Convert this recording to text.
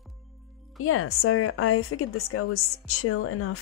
Yeah, so I figured this girl was chill enough.